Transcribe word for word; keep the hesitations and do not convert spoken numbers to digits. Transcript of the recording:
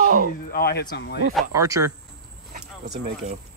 Jesus. Oh, I hit something late. Archer. That's a Mako.